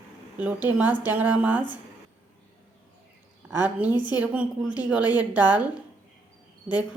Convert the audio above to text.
লোটে মাছ, ট্যাংরা মাছ, আর নিয়েছি এরকম কুলটি গলাইয়ের ডাল। দেখুন।